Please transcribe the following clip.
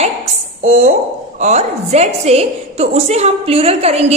X, O और Z से, तो उसे हम प्लूरल करेंगे।